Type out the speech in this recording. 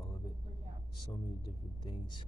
All of it. So many different things.